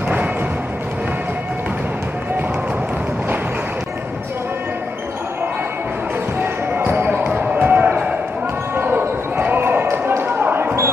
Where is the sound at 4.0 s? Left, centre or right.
Right.